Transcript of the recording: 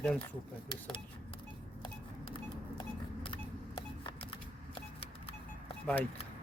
Jeden słupek wysoki. Bajka.